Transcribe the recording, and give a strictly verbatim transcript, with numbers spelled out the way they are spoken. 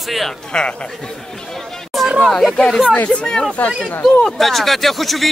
Да, яка різниця? Ну так і надо. Та чекайте, я хочу.